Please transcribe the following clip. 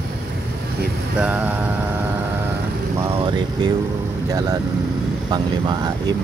Kita mau review Jalan Panglima Aim.